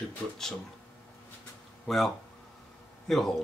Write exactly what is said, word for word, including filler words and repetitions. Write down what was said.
Should put some, well, it'll hold.